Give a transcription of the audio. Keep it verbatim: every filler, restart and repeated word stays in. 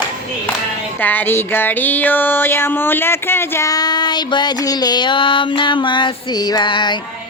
તારી ઘડીઓ અમૂલખ જાય, ભજી લે ઓમ નમઃ શિવાય.